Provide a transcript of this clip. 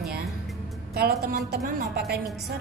Kalau teman-teman mau pakai mixer.